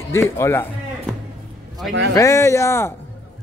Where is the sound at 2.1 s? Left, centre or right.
Centre.